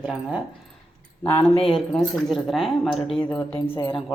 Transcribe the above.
இருக்கிறாங்க. நானுமே ஏற்கனவே செஞ்சுருக்கிறேன். மறுபடியும் இது ஒரு டைம் செய்கிறேன்.